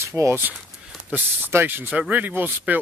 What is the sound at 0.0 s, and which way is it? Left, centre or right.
Speech, right.